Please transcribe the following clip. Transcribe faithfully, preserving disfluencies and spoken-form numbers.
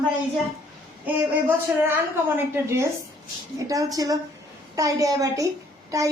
এই যে এবছরের আনকমন একটা ড্রেস, এটা হচ্ছিল টাই ডায়াবাটিক। টাই।